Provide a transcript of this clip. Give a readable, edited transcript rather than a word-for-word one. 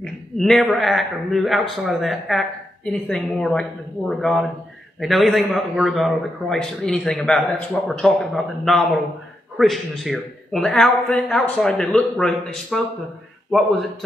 Never act or live outside of that, act anything more like the Word of God. And they know anything about the Word of God or the Christ or anything about it. That's what we're talking about, the nominal Christians here. On the outside, they looked great. They spoke the, what was it?